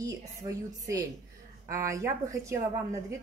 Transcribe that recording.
свою цель. Я бы хотела вам на